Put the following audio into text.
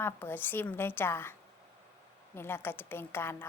มาเปิดซิมเลยจ้า นี่แหละก็จะเป็นการ